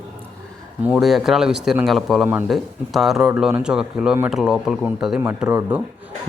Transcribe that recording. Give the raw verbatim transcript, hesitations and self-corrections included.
మూడు ఎకరాల విస్తీర్ణం గల పొలం అండి. తార్ రోడ్లో నుంచి ఒక కిలోమీటర్ లోపలికి ఉంటుంది మట్టి రోడ్డు.